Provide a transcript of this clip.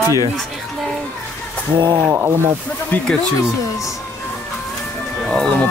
Hier. Die is echt leuk. Wow, allemaal Pikachu. Allemaal.